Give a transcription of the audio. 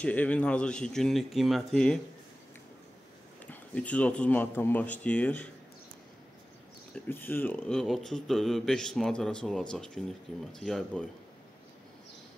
Evin hazırki günlük qiyməti 330 manatdan başlayır. 330-500 manat arası olacaq günlük qiyməti yay boyu.